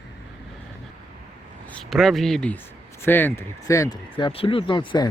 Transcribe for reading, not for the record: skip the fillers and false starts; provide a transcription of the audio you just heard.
Справжній ліс. В центрі, це абсолютно в центрі.